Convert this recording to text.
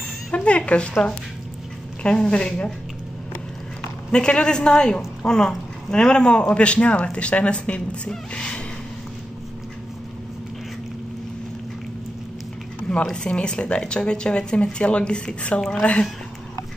Pa neka šta. Kaj me briga. Neka ljudi znaju, ono, ne moramo objašnjavati šta je na snimci. Mali si misli da je čovječe već si me cijelog isisala.